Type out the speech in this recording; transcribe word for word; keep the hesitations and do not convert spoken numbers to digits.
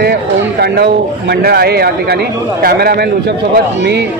ओम तांडव मंडळ आहे या ठिकाणी. कॅमेरामॅन ऋषभसोबत मी.